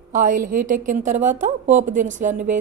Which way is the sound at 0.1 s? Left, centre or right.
Right.